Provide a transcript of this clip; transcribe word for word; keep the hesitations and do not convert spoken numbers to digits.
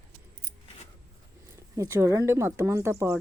ఇది చూడండి, మొత్తం అంతా పాడు.